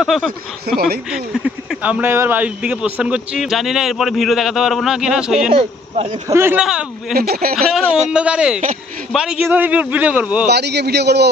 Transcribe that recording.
অনেক দূর। আমরা এবার বাড়ির দিকে প্রস্থান করছি, জানি না এরপরে ভিডিও দেখাতে পারবো না কিনা, সেই জন্য না, অন্ধকারে বাড়ি গিয়ে ধরে ভিডিও করবো, বাড়ি গিয়ে ভিডিও করবো।